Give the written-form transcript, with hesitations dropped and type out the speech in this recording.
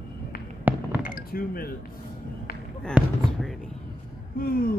2 minutes. That was pretty.